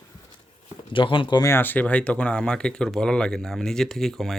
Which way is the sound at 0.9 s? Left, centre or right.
Left.